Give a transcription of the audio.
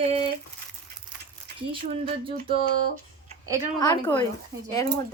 কি সুন্দর জুতো। এটার মধ্যে আর কই? এর মধ্যে।